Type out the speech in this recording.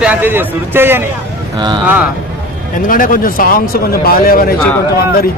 Dance చేస్తారు, చేయని. ఎందుకంటే కొంచెం సాంగ్స్ కొంచెం బాగాలేవనేసి కొంచెం అందరు.